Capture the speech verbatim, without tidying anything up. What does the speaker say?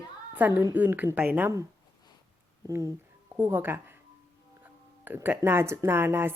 ชั้นอื่นๆขึ้นไปนำ อืมครูเขาก็ ก็น่าน่าน่า